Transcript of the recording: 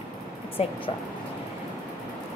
etc.